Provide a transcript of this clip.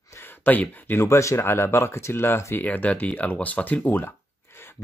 طيب، لنباشر على بركة الله في إعداد الوصفة الأولى.